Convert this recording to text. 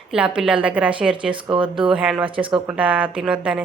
ఇలా పిల్లల దగ్గర షేర్ చేసుకోవద్దు, హ్యాండ్ వాష్ చేసుకోకుండా తినొద్దు.